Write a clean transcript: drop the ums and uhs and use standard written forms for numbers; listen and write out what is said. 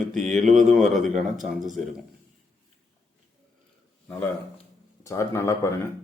170ம் வர்றதுக்கான சான்சஸ் இருக்கும். நல்லா சார்ட் நல்லா பாருங்கள்.